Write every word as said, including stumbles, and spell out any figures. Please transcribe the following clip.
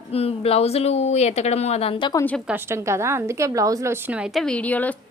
బ్లౌజులు ఎతకడము అదంతా కొంచెం కష్టం కదా, అందుకే బ్లౌజులు వచ్చినవి అయితే వీడియోలో.